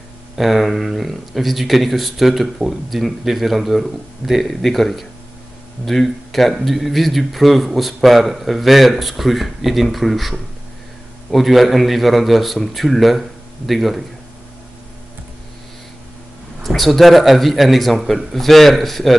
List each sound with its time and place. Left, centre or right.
0.4 s speech: centre
16.6 s speech: centre